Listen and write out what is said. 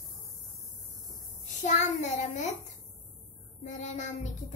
श्याम मेरा मित्र। मेरा नाम निकिता।